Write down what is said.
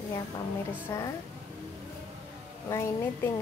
Ya pemirsa. Nah, ini tinggal.